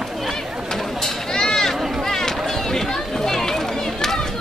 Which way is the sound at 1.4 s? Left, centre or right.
Centre.